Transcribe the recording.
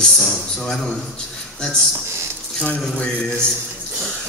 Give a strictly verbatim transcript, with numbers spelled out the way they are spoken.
Song. So I don't, that's kind of the way it is.